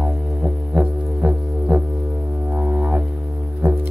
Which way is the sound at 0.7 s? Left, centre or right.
Right.